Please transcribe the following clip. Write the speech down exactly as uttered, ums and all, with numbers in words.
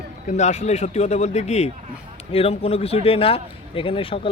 কিন্তু আসলে সত্যি কথা বলতে কি, এরকম কোনো কিছুটাই না। এখানে সকাল।